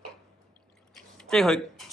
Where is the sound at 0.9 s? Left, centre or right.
Centre.